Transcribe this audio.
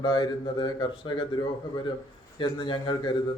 ഉണ്ടായിരുന്നത് കർഷക ദ്രോഹപരം എന്ന് ഞങ്ങൾ കരുതുന്നു.